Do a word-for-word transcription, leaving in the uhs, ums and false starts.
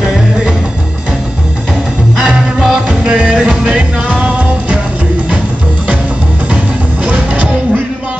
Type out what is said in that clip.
Daddy. I'm a rockin' daddy from Dayton, Tennessee. Well, told little.